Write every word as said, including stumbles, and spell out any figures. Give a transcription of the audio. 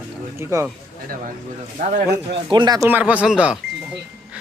কি কও, কোনটা তোমার পছন্দ?